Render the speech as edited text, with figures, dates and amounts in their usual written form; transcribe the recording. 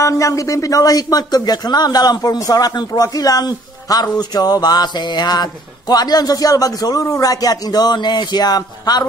Yang dipimpin oleh hikmat kebijaksanaan dalam permusyawaratan perwakilan harus coba sehat. Keadilan sosial bagi seluruh rakyat Indonesia harus.